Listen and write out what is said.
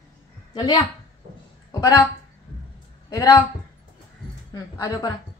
जल्दी आ, ऊपर आ, इधर आओ। आ जाओ ऊपर।